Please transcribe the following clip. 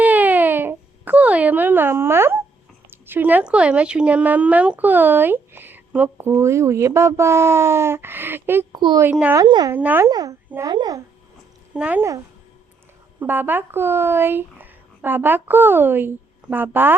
কই আমার মাম্মাম সোনা কই? আমার সোনা মাম্মাম কই? আমার কই? ওরে বাবা, এ কই? না না না না না না না না, বাবা কই? বাবা কই? বাবা।